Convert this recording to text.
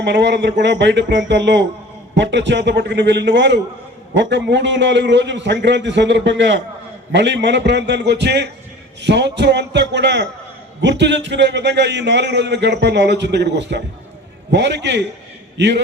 మన వారందరూ కూడా బయట ప్రాంతాల్లో పొట్ట చేత పట్టుకుని వెళ్ళిన వారు ఒక 3-4 రోజులు సంక్రాంతి సందర్భంగా మళ్ళీ మన ప్రాంతానికి వచ్చి సంవత్సరం అంతా కూడా గుర్తు తెచ్చుకునే విధంగా ఈ 4 రోజులు గడపాలని ఆలోచన దగ్గరికి వస్తారు. వారికి ఈ